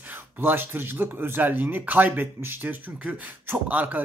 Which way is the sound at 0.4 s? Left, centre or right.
Right.